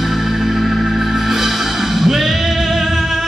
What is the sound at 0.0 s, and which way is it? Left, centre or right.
Music, centre.